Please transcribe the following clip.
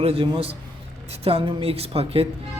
Aracımız Titanium X paket.